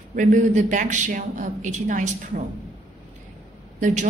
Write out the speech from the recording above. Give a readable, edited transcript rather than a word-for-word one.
Remove the back shell of 89 Pro. The